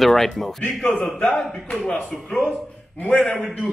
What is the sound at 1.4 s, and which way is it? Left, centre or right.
Speech, centre.